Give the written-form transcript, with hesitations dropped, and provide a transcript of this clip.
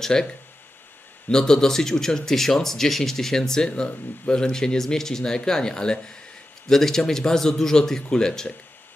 No to dosyć uciąć 1000, 10 tysięcy, no może mi się nie zmieścić na ekranie, ale będę chciał mieć bardzo dużo tych kuleczek.